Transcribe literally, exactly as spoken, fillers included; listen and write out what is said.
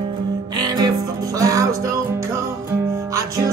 And if the plows don't come, I just